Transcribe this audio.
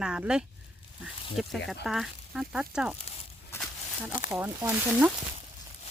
นาดเลย อ่ะเก็บใส่กระตาอ่ะตัดเจ้า ตัดเอาขออ่อนๆเพิ่นเนาะ